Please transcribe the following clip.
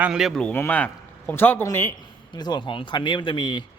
นั่งเรียบหรูมากๆ ผมชอบตรงนี้ ในส่วนของคันนี้มันจะมี